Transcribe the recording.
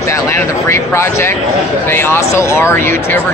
That Land of the Free Project. They also are YouTubers.